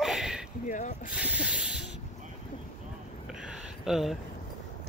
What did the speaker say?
Yeah.